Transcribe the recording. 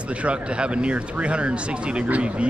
The truck to have a near 360-degree view.